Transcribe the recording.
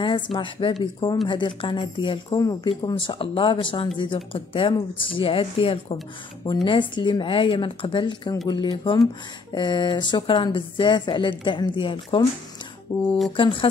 مرحبا بكم، هذه القناة ديالكم وبكم ان شاء الله باش غنزيدوا القدام وبالتشجيعات ديالكم. والناس اللي معايا من قبل كنقول لكم شكرا بزاف على الدعم ديالكم. وكنخص.